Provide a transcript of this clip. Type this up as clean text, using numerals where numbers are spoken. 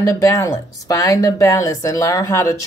The balance. Find the balance and learn how to